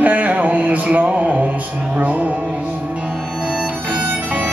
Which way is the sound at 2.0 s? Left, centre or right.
Right.